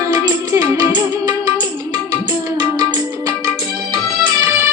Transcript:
മരിച്ചവരുണ്ടോ?